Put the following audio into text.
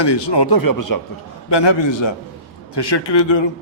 En iyisini orada yapacaktır. Ben hepinize teşekkür ediyorum.